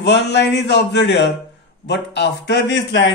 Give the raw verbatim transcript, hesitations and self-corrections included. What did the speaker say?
One line is observed here, but after this line.